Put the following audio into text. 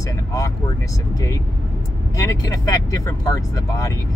And awkwardness of gait. And it can affect different parts of the body.